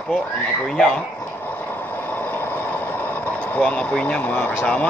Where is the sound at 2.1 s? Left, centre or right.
Left.